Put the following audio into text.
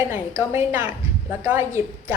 ไหนก็ไม่หนัก แล้วก็หยิบจับ